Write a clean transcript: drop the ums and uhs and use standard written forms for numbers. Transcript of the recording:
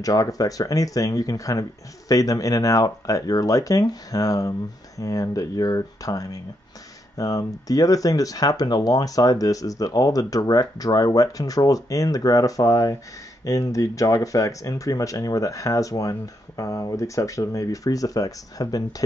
Jog effects or anything, you can kind of fade them in and out at your liking and at your timing. The other thing that's happened alongside this is that all the direct dry wet controls in the Gratify, in the jog effects, in pretty much anywhere that has one, with the exception of maybe freeze effects, have been